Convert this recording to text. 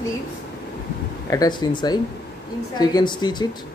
Sleeves attached inside, so you can stitch it.